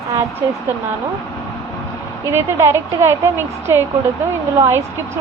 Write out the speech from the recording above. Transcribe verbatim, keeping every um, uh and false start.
Add చేస్తున్నాను. ఇదైతే డైరెక్ట్గా అయితే మిక్స్ చేయకూడదు, ఇందులో ఐస్ క్యూబ్స్.